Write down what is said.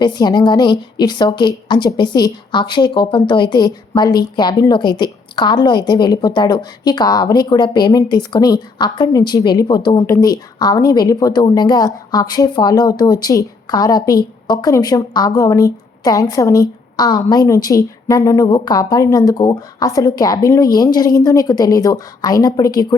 చెప్పేసి అనగానే it's okay అని చెప్పేసి అక్షయ్ కోపంతో అయితే మళ్ళీ క్యాబిన్లోకి అయితే కారులో అయితే వెళ్ళిపోతాడు. ఇక అవని కూడా పేమెంట్ తీసుకొని అక్కడి నుంచి వెళ్ళిపోతూ ఉంటుంది. అవని వెళ్ళిపోతూ ఉండగా అక్షయ్ ఫాలో అవుతూ వచ్చి కారాపి, ఒక్క నిమిషం ఆగు అవని, thanks అవని, ఆ అమ్మాయి నుంచి నన్ను నువ్వు కాపాడినందుకు. అసలు క్యాబిన్లో ఏం జరిగిందో నీకు తెలీదు, అయినప్పటికీ కూడా.